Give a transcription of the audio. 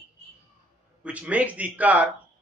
which makes the car